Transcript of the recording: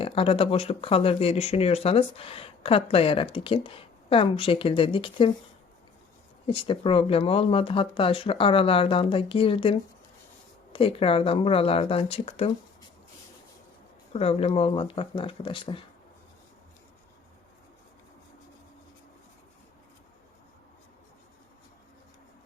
Arada boşluk kalır diye düşünüyorsanız katlayarak dikin. Ben bu şekilde diktim. Hiç de problem olmadı. Hatta şu aralardan da girdim. Tekrardan buralardan çıktım. Problem olmadı bakın arkadaşlar.